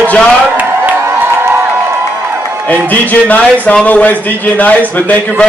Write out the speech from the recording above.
John and DJ Nice. I don't know where's DJ Nice, but thank you very